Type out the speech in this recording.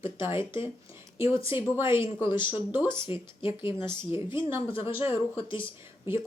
Питайте. І оцей буває інколи, що досвід, який в нас є, він нам заважає рухатись в